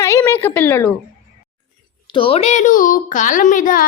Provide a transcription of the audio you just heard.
మేక పిల్లలు. తోడేలు కాళ్ళ మీద.